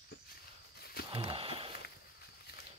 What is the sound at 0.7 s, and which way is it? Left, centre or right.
Walk, left.